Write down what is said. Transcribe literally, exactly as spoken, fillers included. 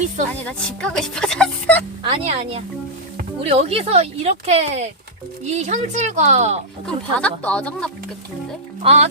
있어. 아니, 나 집 가고 싶어졌어. 아니야, 아니야. 우리 여기서 이렇게 이 현실과 그럼 바닥도 아작났겠던데? 아.